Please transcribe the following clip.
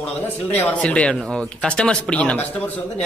போடாதுங்க, சில்லறை வியாபாரமா. சில்லறை. ஓகே, கஸ்டமர்ஸ் பிடிக்கும் நம்ம. கஸ்டமர்ஸ் வந்து.